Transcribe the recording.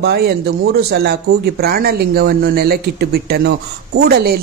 ಎಂದು 3 ಸಲ ಕೂಗಿ ಪ್ರಾಣಲಿಂಗವನ್ನು ನೆಲಕ್ಕಿಟ್ಟು ಬಿಟ್ಟನು. ಕೂಡಲೇ.